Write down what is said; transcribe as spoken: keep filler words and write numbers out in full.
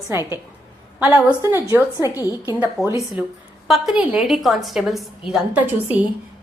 అయితే అలా వస్తున్న జ్యోత్స్నకి కింద పోలీసులు, పక్కనే లేడీ కానిస్టేబుల్స్ ఇదంతా చూసి.